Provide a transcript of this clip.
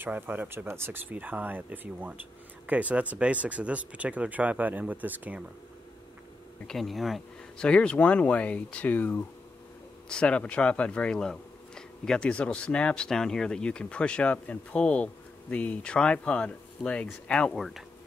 Tripod up to about 6 feet high if you want. Okay, so that's the basics of this particular tripod and with this camera. Can you? All right. So here's one way to set up a tripod very low. You got these little snaps down here that you can push up and pull the tripod legs outward.